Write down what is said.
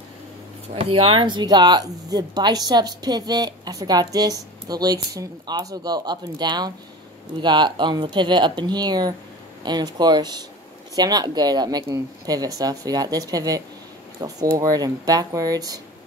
For the arms, we got the biceps pivot. I forgot this. The legs can also go up and down. We got the pivot up in here. And of course, see, I'm not good at making pivot stuff. We got this pivot. Go forward and backwards.